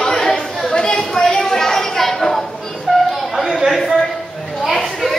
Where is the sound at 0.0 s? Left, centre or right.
Centre.